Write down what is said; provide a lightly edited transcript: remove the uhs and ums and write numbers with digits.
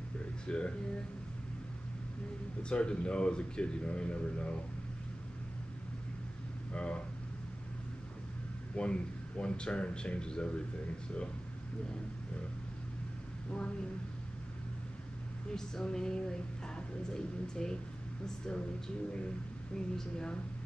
Breaks, yeah. Yeah. It's hard to know as a kid, you know, you never know. One turn changes everything, so. Yeah. Yeah. Well, I mean, there's so many like pathways that you can take and still lead you where you need to go.